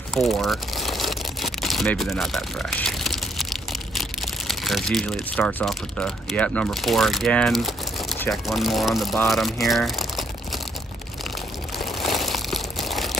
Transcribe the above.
4. Maybe they're not that fresh. Because usually it starts off with the, yep, number 4 again. Check one more on the bottom here.